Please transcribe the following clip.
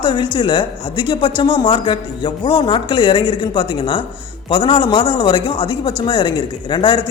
வீழ்ச்சியில் அதிகபட்சமாக மார்க்கெட் எவ்வளோ நாட்கள் இறங்கியிருக்குன்னு பார்த்தீங்கன்னா 14 மாதங்கள் வரைக்கும் அதிகபட்சமாக இறங்கியிருக்கு.